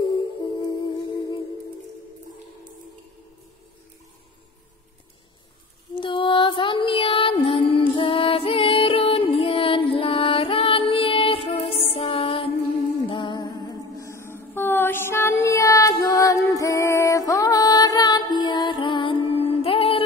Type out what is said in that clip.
Dovanyanan Verunyan Laranye Rosanda Oshanyanon Devoranyarande.